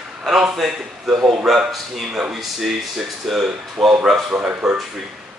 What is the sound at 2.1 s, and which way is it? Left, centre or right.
Speech, centre.